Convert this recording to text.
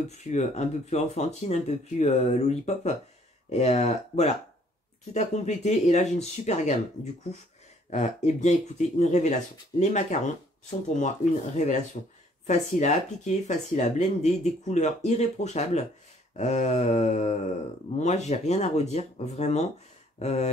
Plus enfantine, un peu plus lollipop. Et voilà, tout à compléter. Et là, j'ai une super gamme, du coup. Et bien écoutez, une révélation. Les macarons sont pour moi une révélation. Facile à appliquer, facile à blender, des couleurs irréprochables. Moi, j'ai rien à redire, vraiment.